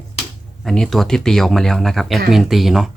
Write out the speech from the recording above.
อันนี้ตัวที่ตีออกมาแล้วนะครับแอดมินตีเนาะ